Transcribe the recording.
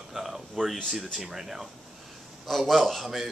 Where you see the team right now? Well, I mean,